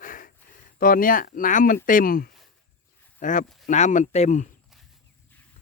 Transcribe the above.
ตอนเนี้ยน้ำมันเต็ม นะครับ น้ำมันเต็ม